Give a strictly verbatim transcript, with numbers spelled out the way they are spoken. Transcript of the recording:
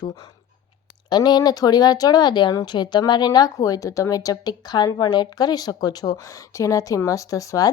અને એને થોડીવાર ચડવા દેવાનું છે. તમારે નાખવું હોય તો તમે ચપટી ખાંડ પણ એડ કરી શકો છો, જેનાથી મસ્ત સ્વાદ.